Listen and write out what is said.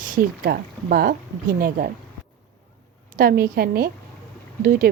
সিরকা বা ভিনেগার। তো আমি এখানে 2।